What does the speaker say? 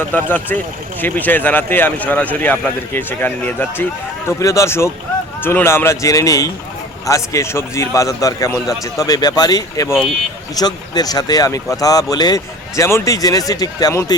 দর যাচ্ছে সে বিষয়ে জানাতে আমি সরাসরি আপনাদেরকে সেখানে নিয়ে যাচ্ছি। তো প্রিয় দর্শক, চলুন আমরা জেনে নিই আজকে সবজির বাজার দর কেমন যাচ্ছে। তবে ব্যাপারী এবং কৃষকদের সাথে আমি কথা বলে যেমনটি জেনেছি ঠিক তেমনটি।